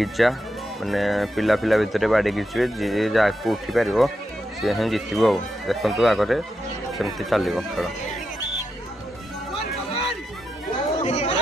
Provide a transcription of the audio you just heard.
ମାନେ ପିଲା ପିଲା ଭିତରେ ବାଡ଼େଇକି ଯିବେ, ଯିଏ ଯାହାକୁ ଉଠିପାରିବ ସିଏ ହିଁ ଜିତିବ। ଆଉ ଦେଖନ୍ତୁ, ଆଗରେ ସେମିତି ଚାଲିବ ଖେଳ।